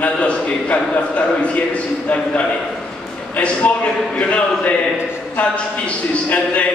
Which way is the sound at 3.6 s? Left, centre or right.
Left.